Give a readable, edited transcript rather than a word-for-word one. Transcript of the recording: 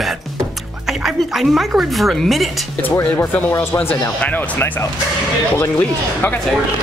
Bad. I microwaved for a minute. We're filming Where Else Wednesday now. I know, it's nice out. Well, then leave. Okay.